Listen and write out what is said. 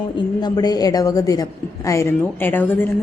ഇന്ന് നമ്മുടെ ഇടവക ദിനം ആയിരുന്നു. ഇടവക ദിനം.